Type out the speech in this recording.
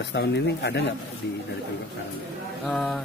Tahun ini ada nggak Pak dari Pemkab Saranjana?